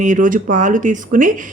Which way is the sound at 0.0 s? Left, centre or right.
Right.